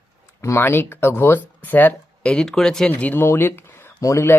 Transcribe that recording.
মানিক Ghosh sir, edit করেছেন জিৎ মৌলিক, মৌলিক।